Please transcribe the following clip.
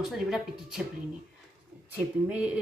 Ակնոցների վրա պիտի ցեպ լինի։ Ցեպի։